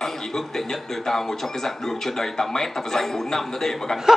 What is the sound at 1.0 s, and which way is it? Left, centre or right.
Speech, centre.